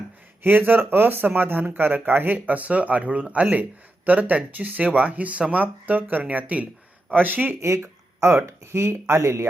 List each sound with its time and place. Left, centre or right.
0.4 s speech: right
7.6 s speech: right